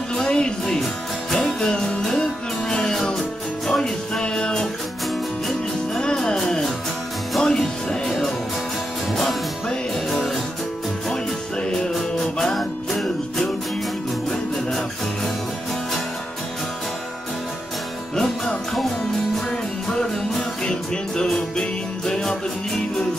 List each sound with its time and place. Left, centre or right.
0.1 s music: centre
6.2 s music: centre
9.1 s music: centre
11.6 s music: centre
18.1 s music: centre
19.9 s music: centre